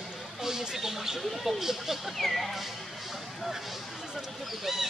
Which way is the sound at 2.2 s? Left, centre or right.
Centre.